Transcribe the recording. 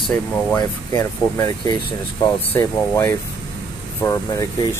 Save My Wife Can't Afford Medication. It's called Save My Wife for Medication.